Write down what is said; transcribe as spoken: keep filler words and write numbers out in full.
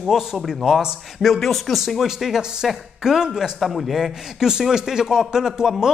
Sobre nós. Meu Deus, que o Senhor esteja cercando esta mulher, que o Senhor esteja colocando a tua mão.